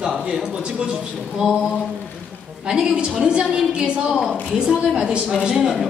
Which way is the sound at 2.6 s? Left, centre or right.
Centre.